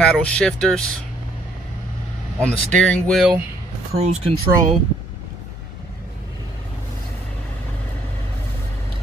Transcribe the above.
Paddle shifters on the steering wheel, cruise control.